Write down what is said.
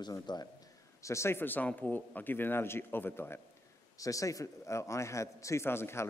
On a diet. So say, for example, I'll give you an analogy of a diet. So say I had 2,000 calories.